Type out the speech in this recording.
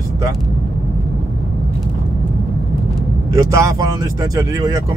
Tá? Eu tava falando no instante ali, eu ia